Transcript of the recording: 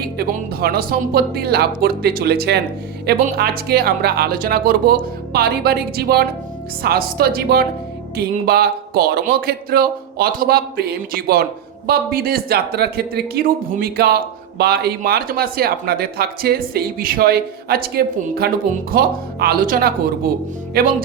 এবং ধনসম্পত্তি লাভ করতে চলেছেন। এবং আজকে আমরা আলোচনা করব পারিবারিক জীবন, স্বাস্থ্য জীবন কিংবা কর্মক্ষেত্র অথবা প্রেম জীবন বা বিদেশ যাত্রার ক্ষেত্রে কীরূপ ভূমিকা বা এই মার্চ মাসে আপনাদের থাকছে, সেই বিষয়ে আজকে পুঙ্খানুপুঙ্খ আলোচনা করব। এবং